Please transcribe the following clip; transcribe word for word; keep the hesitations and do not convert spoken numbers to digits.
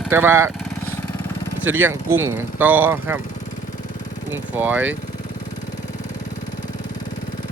แต่ว่า จะเลี้ยงกุ้งต่อครับ กุ้งฝอย